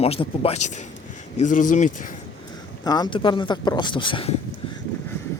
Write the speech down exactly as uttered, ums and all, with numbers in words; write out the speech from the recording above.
Можна побачити і зрозуміти. Там тепер не так просто все.